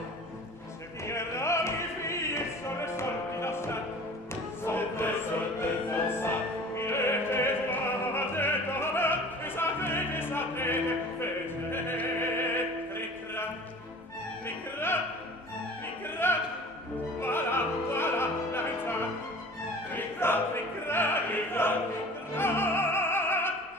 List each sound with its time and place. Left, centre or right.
1.0 s music: left
5.6 s opera: left
12.9 s music: left
16.2 s music: left
17.2 s opera: left
19.9 s music: left